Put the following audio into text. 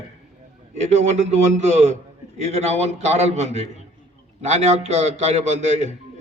ಈಗ ಒಂದೊಂದು ಒಂದು ಈಗ ನಾವೊಂದು ಕಾರಲ್ಲಿ ಬಂದ್ವಿ. ನಾನು ಯಾವ ಕಾರ್ಯ ಬಂದೆ.